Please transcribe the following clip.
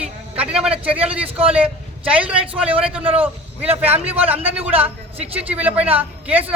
కఠినమైన చర్యలు తీసుకోవాలి. చైల్డ్ రైట్స్ వాళ్ళు ఎవరైతే ఉన్నారో వీళ్ళ ఫ్యామిలీ వాళ్ళందరినీ కూడా శిక్షించి వీళ్ళపైన కేసు.